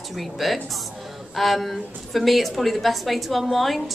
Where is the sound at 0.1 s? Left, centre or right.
Centre.